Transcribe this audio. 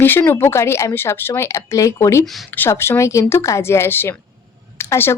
ভীষণ উপকারী, আমি সবসময় অ্যাপ্লাই করি, সবসময় কিন্তু কাজে আসে। আশা।